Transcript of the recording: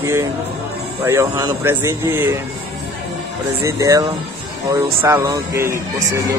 Aqui, a Johanna, o presente dela foi o salão que você deu.